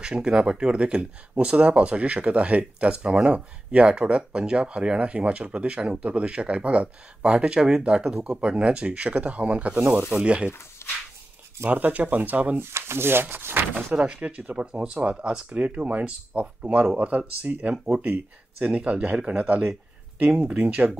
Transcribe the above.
दक्षिण किनारपट्टीवर देखील मुसळधार पावसाची शक्यता आहे. त्याचप्रमाणे या आठवड्यात पंजाब, हरियाणा, हिमाचल प्रदेश आणि उत्तर प्रदेशच्या काही भागात पहाटेच्या वेळी दाट धुकं पडण्याची शक्यता हवामान खात्यानं वर्तवली आहे. भारताच्या 55व्या आंतरराष्ट्रीय चित्रपट महोत्सवात आज creative minds of tomorrow अर्थात CMOT चे निकाल जाहीर करण्यात आले. टीम ग्रीनच्या.